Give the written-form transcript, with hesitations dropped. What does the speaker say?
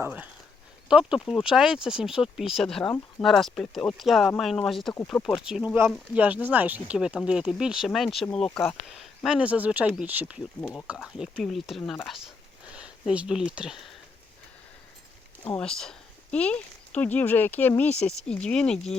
Тобто, виходить 750 грам на раз пити. От я маю на увазі таку пропорцію. Ну, вам, я ж не знаю, скільки ви там даєте, більше, менше молока. У мене зазвичай більше п'ють молока, як пів літри на раз. Десь до літри. Ось. І тоді вже як є місяць і 2 неділі.